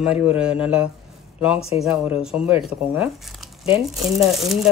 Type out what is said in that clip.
மாதிரி ஒரு நல்லா லாங் சைஸாக ஒரு சொம்பு எடுத்துக்கோங்க. தென் இந்த